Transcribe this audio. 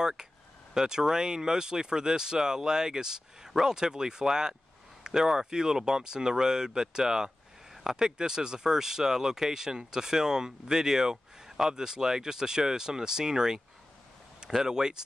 The terrain mostly for this leg is relatively flat. There are a few little bumps in the road, but I picked this as the first location to film video of this leg just to show some of the scenery that awaits.